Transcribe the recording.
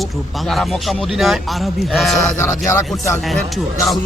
যারা মক্কা মদিনায় যারা জিয়ারা করতে আসবেন, যারা।